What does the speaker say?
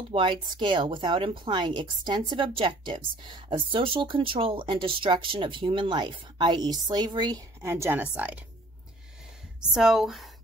Wide scale without implying extensive objectives of social control and destruction of human life, i.e. slavery and genocide. So